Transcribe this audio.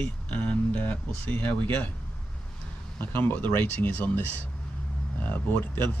And we'll see how we go. I can't remember what the rating is on this board. The other